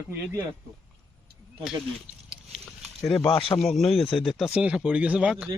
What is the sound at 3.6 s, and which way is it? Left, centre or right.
Speech, centre.